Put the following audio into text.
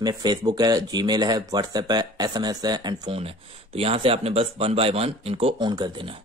में फेसबुक है, जीमेल है, व्हाट्सएप है, SMS है एंड फोन है। तो यहाँ से आपने बस one by one इनको ऑन कर देना है।